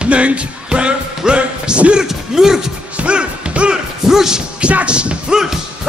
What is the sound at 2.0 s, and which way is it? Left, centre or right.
Speech, centre.